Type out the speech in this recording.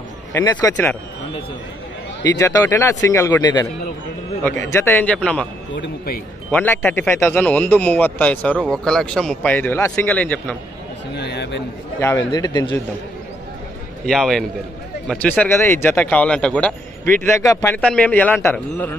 ఎన్ని వేసుకొచ్చినారు? ఈ జత ఒకటేనా సింగిల్ కూడా నీదేనా? ఓకే, జత ఏం చెప్పినామా? 130. 1,35,000, 135,000, 1,35,000. ఆ సింగిల్ ఏం చెప్పినాం? 58. 58. దీన్ని చూద్దాం, 58,000. మరి చూసారు కదా, ఈ జత కావాలంటే కూడా వీటి దగ్గర పనితనం మేము ఎలా అంటారు?